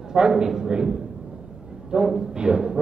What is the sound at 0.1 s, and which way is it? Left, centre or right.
A man's voice, centre.